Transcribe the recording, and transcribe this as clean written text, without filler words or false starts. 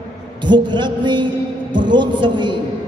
Двукратный бронзовый.